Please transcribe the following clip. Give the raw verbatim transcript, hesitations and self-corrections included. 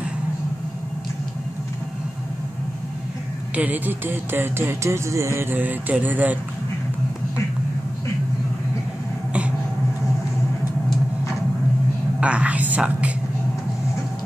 Ah, I suck.